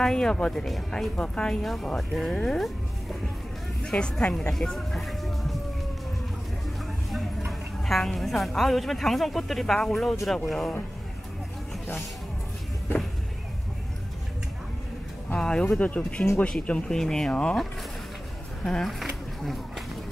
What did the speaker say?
파이어버드래요. 파이어버드. 제스타입니다. 제스타. 당선. 아, 요즘에 당선 꽃들이 막 올라오더라고요. 그죠? 아, 여기도 좀 빈 곳이 좀 보이네요.